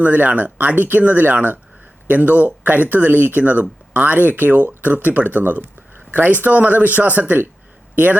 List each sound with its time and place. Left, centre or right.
0.0 s speech: right